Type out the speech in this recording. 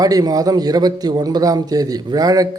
ஆடி மாதம் 29ஆம் தேதி.